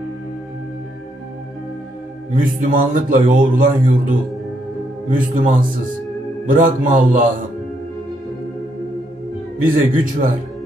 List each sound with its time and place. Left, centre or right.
2.3 s a man's voice: right
5.3 s a man's voice: right
9.6 s a man's voice: right